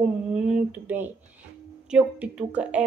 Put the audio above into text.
Muito bem. Diogo Pituca é